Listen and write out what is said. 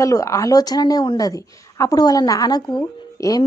ఆలోచననే ఉండదు. అప్పుడు వాళ్ళ నాన్నకు ఏం.